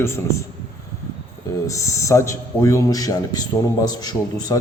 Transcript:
Görüyorsunuz. Sac oyulmuş, yani pistonun basmış olduğu sac.